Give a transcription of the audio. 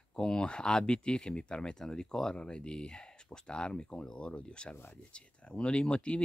Con abiti che mi permettano di correre, di spostarmi con loro, di osservarli, eccetera. Uno dei motivi